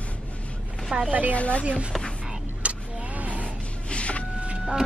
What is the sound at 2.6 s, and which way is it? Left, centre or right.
Vehicle, right.